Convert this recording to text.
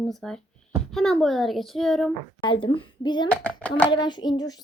Var. Hemen boyalara geçiyorum. Geldim. Bizim normalde ben şu ince uçlu.